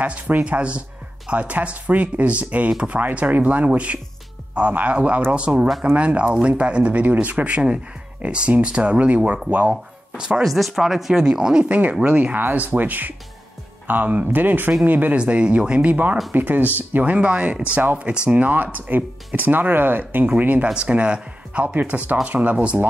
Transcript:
Test Freak is a proprietary blend, which I would also recommend. I'll link that in the video description. It seems to really work well. As far as this product here, the only thing it really has, which did intrigue me a bit, is the Yohimbe bark, because Yohimbe itself, it's not an ingredient that's gonna help your testosterone levels.